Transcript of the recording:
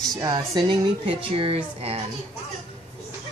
Sending me pictures and.